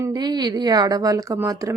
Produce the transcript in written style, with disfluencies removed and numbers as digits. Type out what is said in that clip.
ఇది ఆడవాళ్ళకి మాత్రమే.